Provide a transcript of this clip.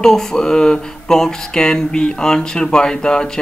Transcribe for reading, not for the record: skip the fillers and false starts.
Of prompts can be answered by the